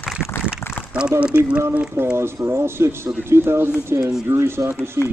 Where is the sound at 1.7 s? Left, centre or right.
Right.